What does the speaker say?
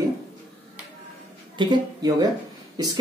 ठीक है, ये हो गया। इसके।